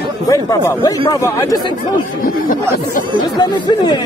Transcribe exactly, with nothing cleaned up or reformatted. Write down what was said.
Wait, brother. Wait, brother. I just exposed you. Just let me finish.